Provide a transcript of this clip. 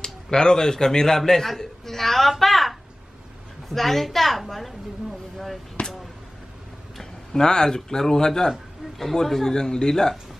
Klaro kayo sa kamera, bless. Tinawa pa. Ganita. Bala, di mo ginawa. Na, arjo klaruha dyan. Kabot yung isang dila.